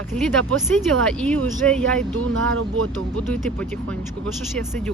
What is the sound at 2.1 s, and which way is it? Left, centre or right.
Speech, right.